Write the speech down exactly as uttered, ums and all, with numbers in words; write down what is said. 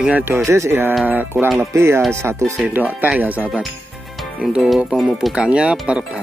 Dengan dosis ya kurang lebih ya satu sendok teh ya sahabat. Untuk pemupukannya per